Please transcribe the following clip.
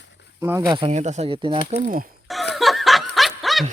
Magasan nga ta sakit ti nakem mo.